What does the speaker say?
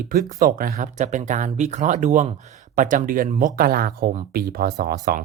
พฤษภนะครับ จะเป็นการวิเคราะห์ดวงประจำเดือนมกราคมปีพศ